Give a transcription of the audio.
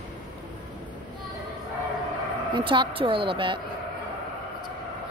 And talk to her a little bit.